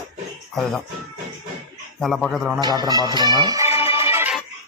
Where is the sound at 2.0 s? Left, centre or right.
Centre.